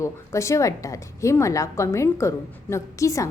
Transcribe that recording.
कसे वाटतात हे मला कमेंट करून नक्की सांगा.